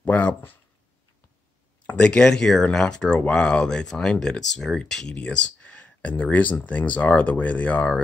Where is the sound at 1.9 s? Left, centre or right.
Centre.